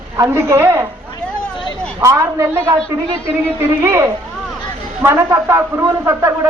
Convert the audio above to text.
అందుకే 6 నెలలుగా తిరిగి తిరిగి తిరిగి మన సత్తా కురువుల సత్తా కూడా.